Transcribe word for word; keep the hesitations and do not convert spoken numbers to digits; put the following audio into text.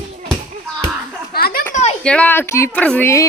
അതും പോയി. എടാ, കീപ്പർ.